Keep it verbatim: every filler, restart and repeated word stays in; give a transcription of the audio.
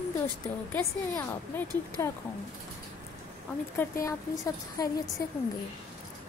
दोस्तों, कैसे हैं आप? मैं ठीक ठाक हूँ। उम्मीद करते हैं आप भी सब खैरियत से होंगे।